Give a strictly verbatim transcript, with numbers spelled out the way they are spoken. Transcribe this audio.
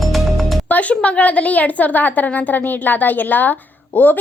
ಪಶ್ಚಿಮ ಬಂಗಾಳದಲ್ಲಿ ಎರಡ್ ಸಾವಿರದ ಹತ್ತರ ನಂತರ ನೀಡಲಾದ ಎಲ್ಲ.